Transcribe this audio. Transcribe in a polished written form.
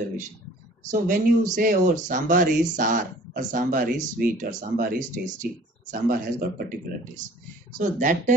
Observation. So when you say, oh, sambar is sour, or sambar is sweet, or sambar is tasty, sambar has got particular taste. So that